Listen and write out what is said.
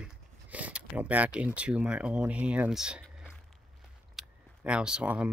You know, back into my own hands now. So I'm